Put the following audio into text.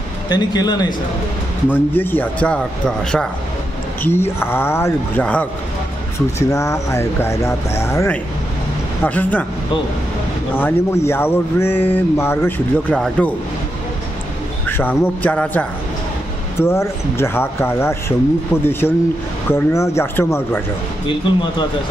त्यांनी केलं नाही सर. म्हणजेच याचा अर्थ असा की आज ग्राहक सूचना ऐकायला तयार नाही, असंच ना? हो. आणि मग यावर जे मार्ग शिल्लक राहतो सामोपचाराचा, तर ग्राहकाला समुपदेशन करणं जास्त महत्त्वाचं. बिलकुल महत्त्वाचं आहे.